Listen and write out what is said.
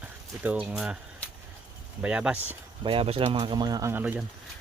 Itong bayabas. Bayabas lang mga kamangha ang ano dyan.